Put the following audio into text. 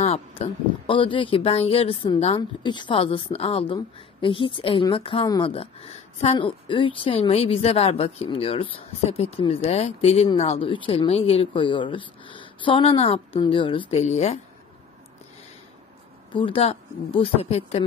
Yaptın? O da diyor ki ben yarısından 3 fazlasını aldım ve hiç elma kalmadı. Sen o 3 elmayı bize ver bakayım diyoruz. Sepetimize delinin aldığı 3 elmayı geri koyuyoruz. Sonra ne yaptın diyoruz deliye. Burada bu sepette.